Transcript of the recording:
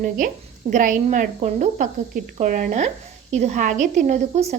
Grind ಮಾಡಿಕೊಂಡು ಪಕ್ಕಕ್ಕೆ ಇಟ್ಕೊಳ್ಳೋಣ. ಇದು ಹಾಗೆ ತಿನ್ನೋದಕ್ಕೂ.